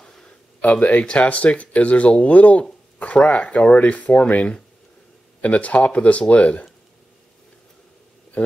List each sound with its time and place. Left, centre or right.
0.6 s speech: left
8.4 s speech: left